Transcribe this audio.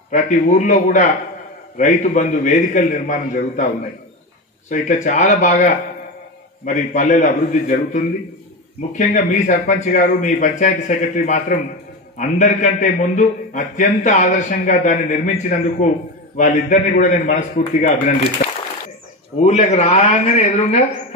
ప్రతి ఊర్లో కూడా రైతు బంధు వేదికల నిర్మాణం జరుగుతూ ఉన్నాయి. సో ఇట్లా చాలా బాగా మరి పల్లెల అభివృద్ధి జరుగుతుంది. ముఖ్యంగా మీ సర్పంచ్ గారు, మీ పంచాయతీ సెక్రటరీ మాత్రం అందరికంటే ముందు అత్యంత ఆదర్శంగా దాన్ని నిర్మించినందుకు వాళ్ళిద్దరిని కూడా నేను మనస్ఫూర్తిగా అభినందిస్తాను. ఊర్లోకి రాగానే ఎదురుగా.